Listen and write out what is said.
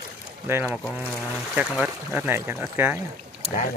Đây là một con chắc con ếch, ếch này chắc ếch cái.